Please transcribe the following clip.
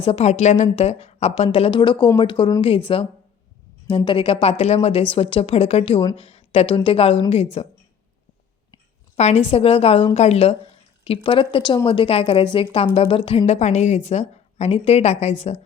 असं फाटल्यानंतर आपण त्याला थोडं कोमट करून घ्यायचं. नंतर एका पातेल्यामध्ये स्वच्छ फडकं ठेवून त्यातून ते गाळून घ्यायचं. पाणी सगळं गाळून काढलं की परत त्याच्यामध्ये काय करायचं, एक तांब्याभर थंड पाणी घ्यायचं आणि ते टाकायचं.